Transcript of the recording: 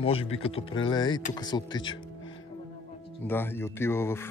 Може би като прелее и тук се оттича. Да, и отива в